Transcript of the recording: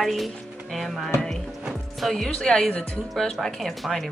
And my, so usually I use a toothbrush, but I can't find it.